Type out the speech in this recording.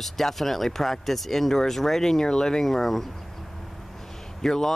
Definitely practice indoors, right in your living room. Your lawn.